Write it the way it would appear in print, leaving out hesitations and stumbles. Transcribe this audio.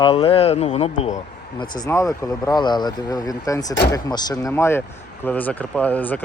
Але, ну, воно було. Ми це знали, коли брали, але в інтенсі таких машин немає. Коли ви